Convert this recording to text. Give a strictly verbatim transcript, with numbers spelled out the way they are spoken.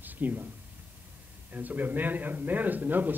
schema. And so we have man, man is the noblest.